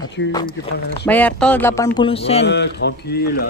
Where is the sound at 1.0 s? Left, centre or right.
Centre; by 2.4 s left.